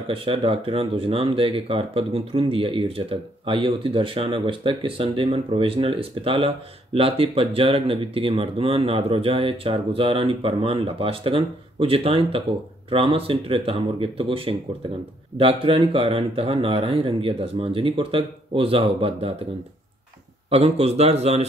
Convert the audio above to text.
جارکش ءَ ڈاکٹراں دژنام دئیگ ءِ کارپد گوں ترندی ءَ ایر جتگ۔ آئی ءَ وتی درشان ءَ گوشتگ کہ سنڈیمن پروویژنل اسپتال ءَ لہتے پجارگ نہ بیتگیں مردماں نادراہجاہ ءِ چارگزارانی پرمان لپاشتگ انت ءُ جتائیں تک ءُ ٹراما سینٹر ءِ تامر گپتگ ءُ شنگ کرتگ انت۔ ڈاکٹرانی کارانی تہا ناراہیں رنگے ءَ دزمانجنی کرتگ ءُ زاہ ءُ بد داتگ انت۔ اگاں کزدار زانشت۔